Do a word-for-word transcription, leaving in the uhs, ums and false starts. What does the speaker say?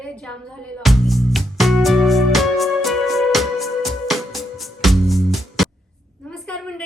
जाम झालेलो आहे. नमस्कार मंडळी.